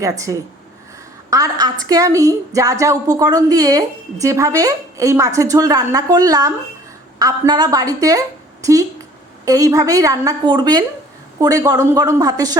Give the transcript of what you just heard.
গেছে। আর আজকে আমি যা যা উপকরণ দিয়ে যেভাবে এই মাছের ঝোল রান্না করলাম, আপনারা বাড়িতে ঠিক এইভাবেই রান্না করবেন, করে গরম গরম ভাতের।